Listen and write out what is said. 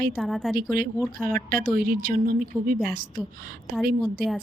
তাড়াতাড়ি করে ওর খাবারটা তৈরির জন্য আমি খুবই ব্যস্ত। তারই মধ্যে।